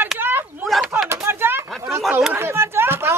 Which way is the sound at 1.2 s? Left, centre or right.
Right.